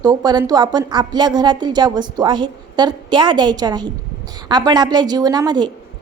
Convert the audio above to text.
परंतु आपण आपल्या घरातील ज्या वस्तू आहेत तर त्या द्यायच्या नाहीत. आपण आपल्या जीवनामध्ये.